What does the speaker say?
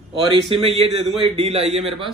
और इसी में ये दे दूंगा, एक डील आई है मेरे पास।